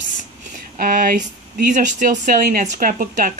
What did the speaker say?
These are still selling at scrapbook.com.